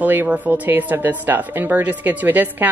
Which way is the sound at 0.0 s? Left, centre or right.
Right.